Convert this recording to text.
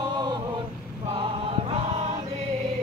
Барани.